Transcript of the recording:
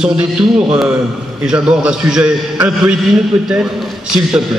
Sans détour, et j'aborde un sujet un peu épineux peut-être, s'il te plaît.